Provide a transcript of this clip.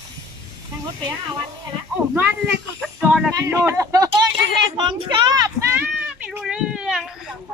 นั่งรถไป5 วันเนี่ยนะ โอ้นั่นแหละก็สุดยอดละพี่โนด นั่นแหละของชอบนะไม่รู้เรื่อง